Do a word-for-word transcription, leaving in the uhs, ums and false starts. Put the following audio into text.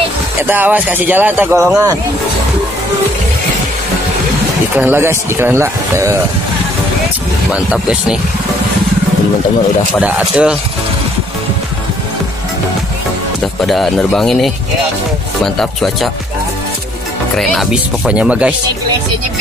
Eta awas kasih jalan tak golongan. Iklan lah guys, iklan lah. Tuh. Mantap guys nih. Teman-teman udah pada atul. Udah pada nerbangin nih. Mantap cuaca. Keren abis pokoknya mah guys.